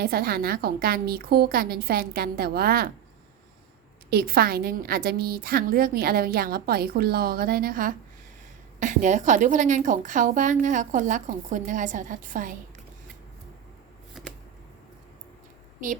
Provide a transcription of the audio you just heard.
สถานะของการมีคู่กันเป็นแฟนกัน แต่ว่า อีกฝ่ายหนึ่งอาจจะมีทางเลือกมีอะไรบางอย่างแล้วปล่อยให้คุณรอก็ได้นะคะ เดี๋ยวขอดูพลังงานของเขาบ้างนะคะ คนรักของคุณนะคะ ชาวธาตุไฟ มี